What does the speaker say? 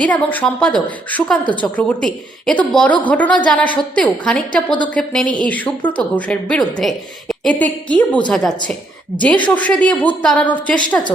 এবং সম্পাদক সুকান্ত চক্রবর্তী। এত বড় ঘটনা জানা সত্ত্বেও খানিকটা পদক্ষেপ নেয়নি এই সুব্রত ঘোষের বিরুদ্ধে। এতে কি বোঝা যাচ্ছে? যে সর্ষে দিয়ে ভূত তাড়ানোর চেষ্টা।